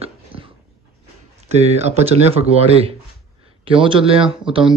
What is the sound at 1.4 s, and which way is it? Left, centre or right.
Speech, right.